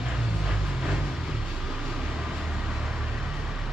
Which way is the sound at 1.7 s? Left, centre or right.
Centre.